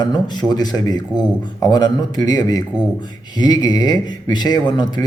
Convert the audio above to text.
ಶೋಧಿಸಬೇಕು, ಅವನನ್ನು ತಿಳಿಯಬೇಕು. ಹೀಗೆ ವಿಷಯವನ್ನು.